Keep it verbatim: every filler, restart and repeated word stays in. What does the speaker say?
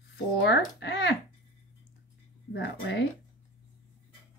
Four, eh, that way.